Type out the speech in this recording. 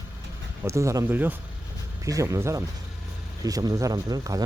어떤 사람들요? 빚이 없는 사람들. 빚이 없는 사람들은 가장